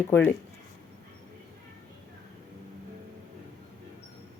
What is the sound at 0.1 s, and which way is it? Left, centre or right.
Speech, centre.